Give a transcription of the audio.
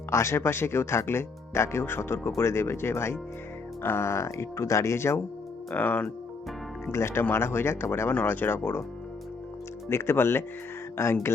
আশেপাশে কেউ থাকলে তাকেও সতর্ক করে দেবে যে ভাই, একটু দাঁড়িয়ে যাও, গ্লাসটা মারা হয়ে যাক, তারপরে আবার নড়াচড়া করো। দেখতে পারলে।